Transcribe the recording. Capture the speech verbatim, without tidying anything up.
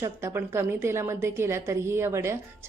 शकता, पण कमी तेलामध्ये केल्या तरीही या वड्या.